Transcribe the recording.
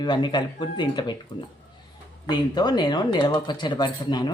ఇవన్నీ కలుపుకుని దీంట్లో పెట్టుకున్నా. దీంతో నేను నిలవ పచ్చడి పడుతున్నాను.